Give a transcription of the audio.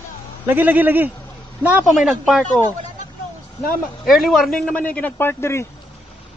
Lagi, lagi, lagi. Naa pa may nagpark oh. Na, early warning naman yung kinagpark diri.